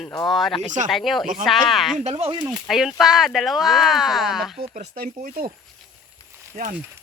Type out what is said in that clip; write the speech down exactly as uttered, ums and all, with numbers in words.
Oh, nakikita nyo, isa. Baka- Ay, yun, dalawa oh, yun oh. Ayun pa, dalawa. Yan, salamat po. First time po ito. Yan.